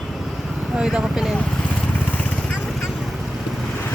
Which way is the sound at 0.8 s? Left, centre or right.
Centre.